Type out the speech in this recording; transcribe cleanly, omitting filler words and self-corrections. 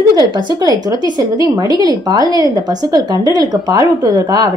எருதுகள் பசுக்களை துரத்தி செல்வதையும் மடிகளில் பால் நிறைந்த பசுக்கள் கன்றுகளுக்கு பால் ஊட்டுவதற்காக.